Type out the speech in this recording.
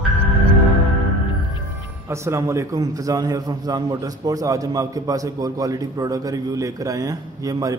अस्सलाम वालेकुम, Faizan here from Faizan motor sports. आज हम आपके पास एक और क्वालिटी प्रोडक्ट का रिव्यू लेकर आए हैं। ये हमारे